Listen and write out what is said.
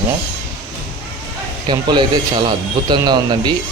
Temple అయితే చాలా అద్భుతంగా ఉందండి.